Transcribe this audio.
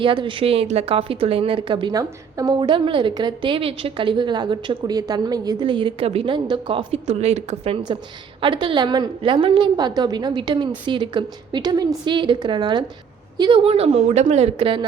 தெரியாத விஷயம் இதில் காஃபி தூள் என்ன இருக்குது அப்படின்னா, நம்ம உடம்புல இருக்கிற தேவையற்ற கழிவுகளை அகற்றக்கூடிய தன்மை எதில் இருக்குது அப்படின்னா இந்த காஃபி தூளில் இருக்குது ஃப்ரெண்ட்ஸ். அடுத்து லெமன்லேயும் பார்த்தோம் அப்படின்னா விட்டமின் சி இருக்குது. விட்டமின் சி இருக்கிறனால இதுவும் நம்ம உடம்புல இருக்கிற